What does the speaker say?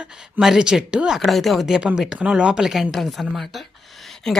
మర్రి చెట్టు, అక్కడ అయితే ఒక దీపం పెట్టుకున్నాం. లోపలికి ఎంట్రన్స్ అనమాట. ఇంకా.